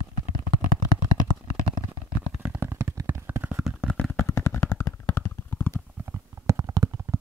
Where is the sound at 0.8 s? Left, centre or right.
Left.